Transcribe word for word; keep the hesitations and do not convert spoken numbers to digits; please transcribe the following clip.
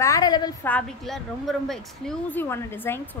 வேறு லெவல் ஃபேப்ரிக்கில் ரொம்ப ரொம்ப எக்ஸ்க்ளூசிவான டிசைன். ஸோ.